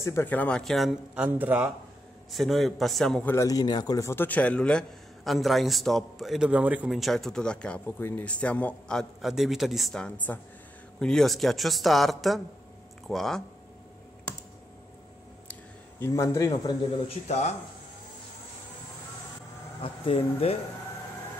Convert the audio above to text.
Perché la macchina andrà, se noi passiamo quella linea con le fotocellule, andrà in stop e dobbiamo ricominciare tutto da capo, quindi stiamo a debita distanza. Quindi io schiaccio start qua, il mandrino prende velocità, attende.